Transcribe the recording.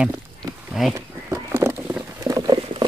Đây.